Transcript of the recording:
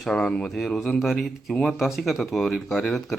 शाळांमध्ये रोजंदारी किंवा तासिका तत्वावरील कार्यरत.